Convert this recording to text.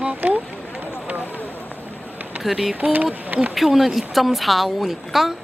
하고 그리고 우표는 2.45니까.